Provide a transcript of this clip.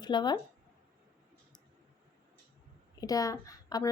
Cornflour. এটা আপনারা।